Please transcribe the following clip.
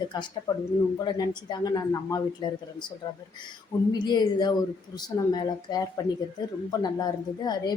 கஷ்டப்படுவீங்கன்னு உங்களை நினச்சி தாங்க நான் அம்மா வீட்டில் இருக்கிறேன்னு சொல்கிறாரு. உண்மையிலேயே இதுதான் ஒரு புருஷனை மேலே கேர் பண்ணிக்கிறது ரொம்ப நல்லா இருந்தது. அதே.